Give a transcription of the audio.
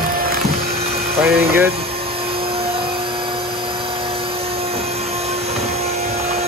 Find anything good?